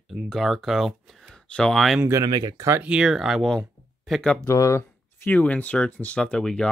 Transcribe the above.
Garco. So I'm going to make a cut here. I will pick up the few inserts and stuff that we got.